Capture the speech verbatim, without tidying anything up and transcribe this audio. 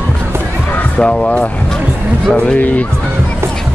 Bella, Ellie.